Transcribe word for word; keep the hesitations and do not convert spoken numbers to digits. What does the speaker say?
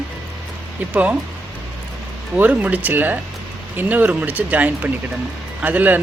இப்போ ஒரு முடிச்சில் இன்னொரு முடிச்சு ஜாயின் பண்ணிக்கிடணும். அதில்.